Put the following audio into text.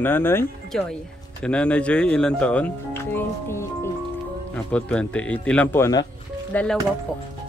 Nanay? Joy. Si Nanay Joy, ilan taon? 28. Apo, 28. Ilan po anak? Dalawa po.